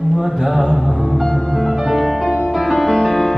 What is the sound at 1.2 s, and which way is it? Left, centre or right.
Music, centre.